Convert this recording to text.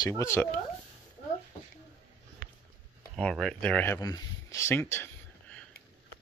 See what's up. All right, there I have them synced.